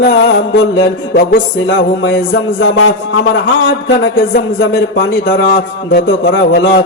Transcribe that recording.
বললেন, ওয়াগুসিলাহু মাই জামজামা, আমার হাতখানাকে জমজমের পানি দ্বারা ধৌত করা হলো।